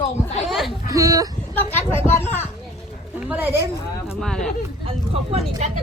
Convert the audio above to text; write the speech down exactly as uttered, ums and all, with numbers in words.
คือ ต้องการไฟก่อนฮะ มาได้เด้ เอามาเลย อันครอบครัวนี้กัดกัน.